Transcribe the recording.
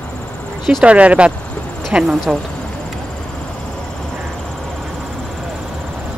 She started at about 10 months old.